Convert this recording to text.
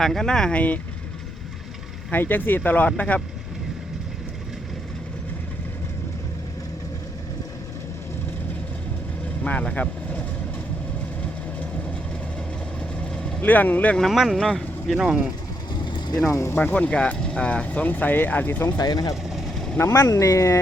างข้างหน้าให้จังสี่ตลอดนะครับ มาแล้วครับ เรื่องน้ำมันเนาะพี่น้อง บางคนก็ สงสัยอาจจะสงสัยนะครับ น้ำมันนี่